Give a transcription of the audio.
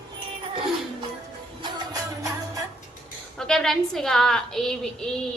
okay friends, ఇక ఈ